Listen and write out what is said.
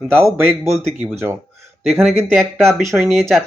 দাও, বেগ বলতে কি বোঝো। তো এখানে কিন্তু একটা বিষয় নিয়ে চার।